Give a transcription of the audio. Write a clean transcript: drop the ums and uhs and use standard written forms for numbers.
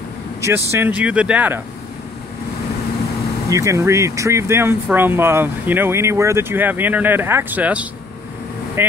Just sends you the data. You can retrieve them from you know, anywhere that you have internet access.